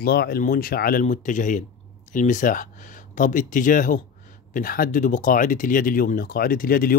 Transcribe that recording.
المنشأ على المتجهين المساحة. طب اتجاهه بنحدده بقاعدة اليد اليمنى. قاعدة اليد اليمنى.